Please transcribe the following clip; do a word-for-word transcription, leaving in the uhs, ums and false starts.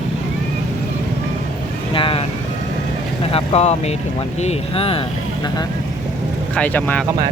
งาน นะครับก็มีถึงวันที่ห้านะฮะ ใครจะมาก็มา